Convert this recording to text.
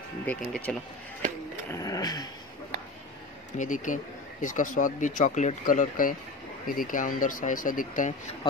देखेंगे। चलो ये देखिए, इसका स्वाद भी चॉकलेट कलर का है। ये देखिए अंदर से ऐसा दिखता है।